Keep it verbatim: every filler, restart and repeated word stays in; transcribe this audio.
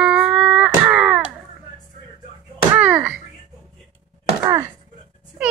Ah. Ah. Ah.